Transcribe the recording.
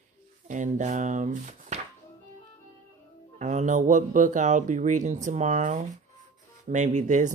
And I don't know what book I'll be reading tomorrow. Maybe this.